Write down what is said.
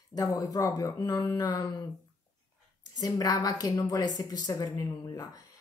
Da voi proprio, non sembrava che non volesse più saperne nulla.